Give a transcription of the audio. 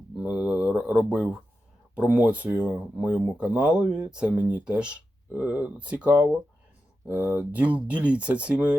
робив промоцію моєму каналові. Це мені теж цікаво. Діліться цими.